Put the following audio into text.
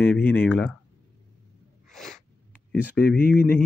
भी नहीं मिला, इस पे भी नहीं।